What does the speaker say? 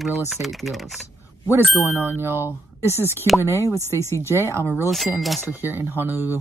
Real estate deals. What is going on, y'all? This is Q&A with Stayci J. I'm a real estate investor here in Honolulu,